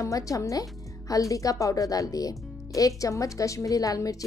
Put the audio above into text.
चम्मच हमने हल्दी का पाउडर डाल दिए, 1 चम्मच कश्मीरी लाल मिर्ची।